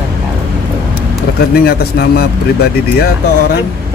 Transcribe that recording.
Rekening atas nama pribadi dia atau orang?